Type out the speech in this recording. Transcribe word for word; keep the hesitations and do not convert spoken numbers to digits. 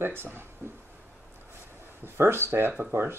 Fix them. The first step, of course,